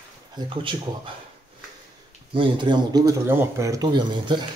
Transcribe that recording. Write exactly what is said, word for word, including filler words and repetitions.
Eccoci qua. Noi entriamo dove troviamo aperto, ovviamente.